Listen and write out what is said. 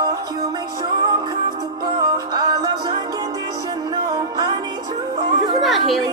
You make sure I'm comfortable. Our love's unconditional. I need you. Is this about Hailee?